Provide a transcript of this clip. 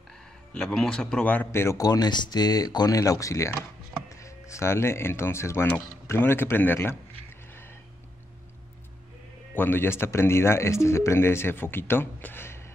La vamos a probar, pero con el auxiliar. ¿Sale? Entonces, bueno, primero hay que prenderla. Cuando ya está prendida, se prende ese foquito.